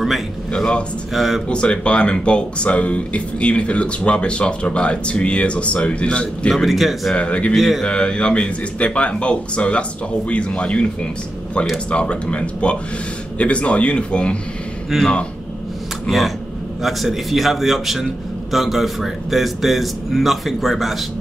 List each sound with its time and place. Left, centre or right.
0.5 s speech: centre
1.1 s a man's voice: centre
1.5 s speech: centre
6.5 s a man's voice: centre
7.2 s speech: left
7.5 s a man's voice: centre
7.8 s speech: centre
14.9 s a man's voice: centre
16.8 s a man's voice: centre